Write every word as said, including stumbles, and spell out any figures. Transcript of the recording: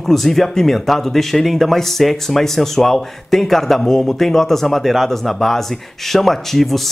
Inclusive apimentado, deixa ele ainda mais sexy, mais sensual. Tem cardamomo, tem notas amadeiradas na base, chamativo.